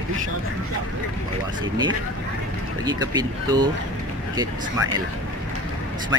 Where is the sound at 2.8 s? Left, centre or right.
Centre.